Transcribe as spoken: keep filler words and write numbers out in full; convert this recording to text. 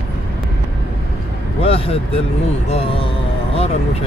واحد المنظار المشاهدين.